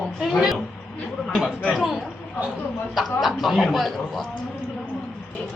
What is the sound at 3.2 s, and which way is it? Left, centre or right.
A man's voice, centre.